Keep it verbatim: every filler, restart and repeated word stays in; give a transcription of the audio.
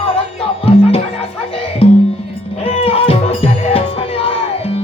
रक्त प्राशन करण्यासाठी ही आज बसलेली एक क्षणी आहे.